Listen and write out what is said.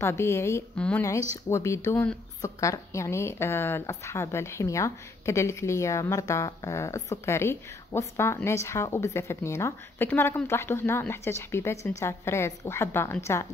طبيعي منعش وبدون سكر، يعني لأصحاب الحمية كذلك لمرضى السكري. وصفه ناجحة وبزاف بنينه. فكما راكم تلاحظوا هنا نحتاج حبيبات نتاع fraise وحبه نتاع.